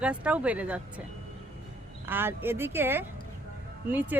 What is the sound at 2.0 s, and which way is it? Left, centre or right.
Speech, centre.